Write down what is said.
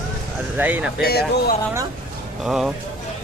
જઈને ભેગા. હા.